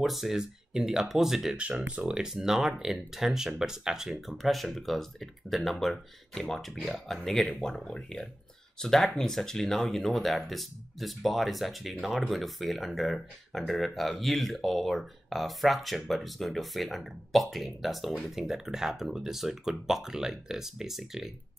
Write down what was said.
Forces in the opposite direction. So it's not in tension, but it's actually in compression, because the number came out to be a -1 over here. So that means actually now you know that this bar is actually not going to fail under yield or fracture, but it's going to fail under buckling. That's the only thing that could happen with this. So it could buckle like this basically.